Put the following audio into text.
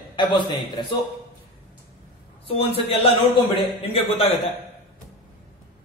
ಅಬೋ ಸ್ನೇಹಿತರೆ. ಸೊ ಒಂದ್ಸತಿ ಎಲ್ಲ ನೋಡ್ಕೊಂಡ್ಬಿಡಿ, ನಿಮ್ಗೆ ಗೊತ್ತಾಗತ್ತೆ.